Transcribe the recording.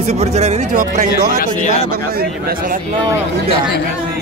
Isu perceraian ini cuma prank doang atau gimana, Bang Baim? Udah sholat belum? Udah.